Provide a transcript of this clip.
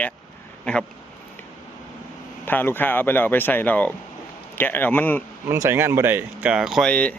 นะครับ ถ้าลูกค้าเอาไปแล้วเอาไปใส่เรา แกะแล้วมันใส่งานบ่ได้ก็ค่อย